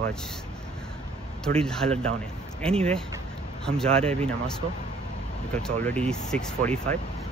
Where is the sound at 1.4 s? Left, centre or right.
Centre.